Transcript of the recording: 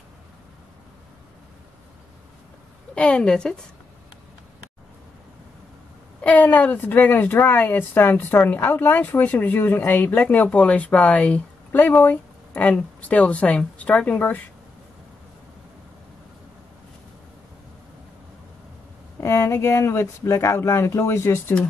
And that's it. And now that the dragon is dry, it's time to start on the outlines, for which I'm just using a black nail polish by Playboy and still the same striping brush. And again with black outline, the glue is just to